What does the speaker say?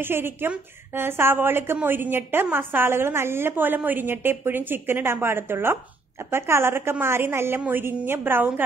ശരിക്കും സവാളയൊക്കെ മൊരിഞ്ഞിട്ട് മസാലകൾ നല്ല പോലെ മൊരിഞ്ഞിട്ട് എപ്പോഴും ചിക്കൻ ഇടാൻ പാടത്തുള്ളൂ. അപ്പം കളറൊക്കെ മാറി നല്ല മൊരിഞ്ഞ് ബ്രൗൺ.